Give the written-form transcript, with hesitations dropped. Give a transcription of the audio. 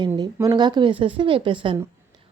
మునగాకు వేసేసి వేపేసాను.